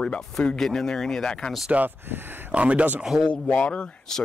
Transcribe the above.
Worry about food getting in there, any of that kind of stuff. It doesn't hold water, so